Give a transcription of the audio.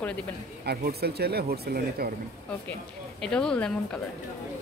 করে দিবেন। আর হোলসেল চাইলে হোলসেলও নিতে পারবেন। ওকে, এটা হলো লেমন কালার।